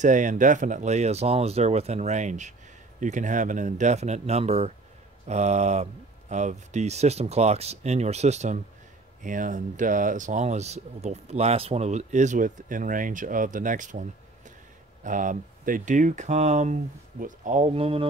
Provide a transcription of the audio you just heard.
Say indefinitely, as long as they're within range. You can have an indefinite number of these system clocks in your system, and as long as the last one is within range of the next one. They do come with all aluminum.